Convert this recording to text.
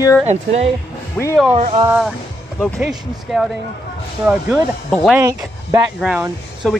Here, and today we are location scouting for a good blank background so we